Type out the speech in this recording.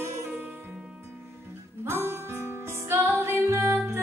Mangt skal vi møte.